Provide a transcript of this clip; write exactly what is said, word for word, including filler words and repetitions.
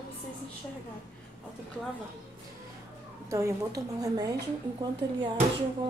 Vocês enxergarem. Ó, tem que lavar. Então eu vou tomar o remédio, enquanto ele age, eu vou